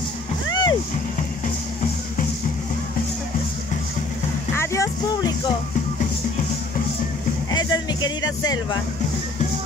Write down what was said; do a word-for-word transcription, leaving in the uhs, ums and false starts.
¡Ay! Adiós, público. Esa es mi querida selva.